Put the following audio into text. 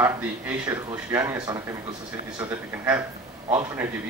The Asia Oceania Sonochemical Society so that we can have alternative